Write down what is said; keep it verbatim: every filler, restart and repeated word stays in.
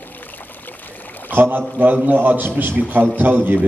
Kanatlarını açmış bir kartal gibi.